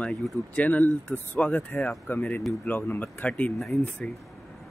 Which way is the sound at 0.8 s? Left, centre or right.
Left.